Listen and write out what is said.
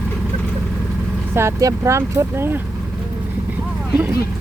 สาเตรียมพร้อมชุดนะเนี่ย